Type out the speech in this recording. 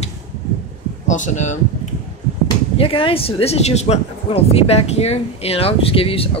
Also known. Yeah, guys, so this is just one little feedback here, and I'll just give you a